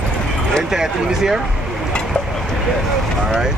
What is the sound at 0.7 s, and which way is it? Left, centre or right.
Speech, centre.